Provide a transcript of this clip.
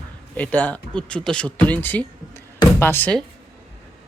এটা উচ্চতা 70 ইঞ্চি, পাশে।